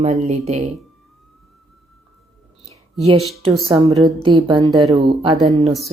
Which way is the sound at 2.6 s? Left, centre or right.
Right.